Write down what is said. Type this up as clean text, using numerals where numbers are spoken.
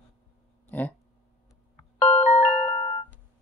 예.